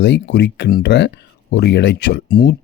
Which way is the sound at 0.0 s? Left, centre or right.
Left.